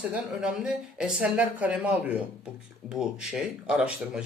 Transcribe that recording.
Önemli eserler kaleme alıyor bu şey araştırmacı.